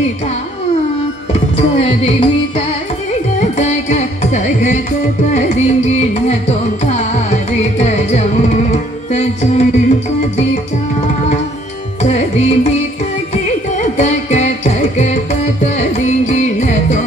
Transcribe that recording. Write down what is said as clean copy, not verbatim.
ತದಿಮಿತ ತಗ ತಗ ತದಿಂಗಿಣ ತೊಂತಾರಿ ತಜಂ ತಜಂ ತದಿತಾ ತದಿಮಿತ ಕಿಟ ತಕ ತಗ ತದಿಂಗಿಣ.